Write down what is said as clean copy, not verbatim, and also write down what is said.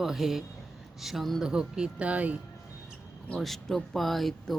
কহে, সন্দেহ কি তাই? কষ্ট পায় তো।